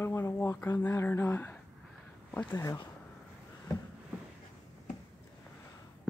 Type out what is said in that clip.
I want to walk on that or not. What the hell?